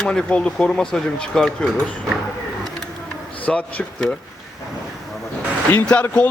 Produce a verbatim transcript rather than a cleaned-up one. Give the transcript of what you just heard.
Manifoldu koruma sacını çıkartıyoruz. Saç çıktı. Intercool.